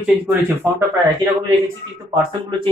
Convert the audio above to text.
Change করেছি, ফর্মটা প্রায় একই রকমই রেখেছি, কিন্তু পার্সনগুলো।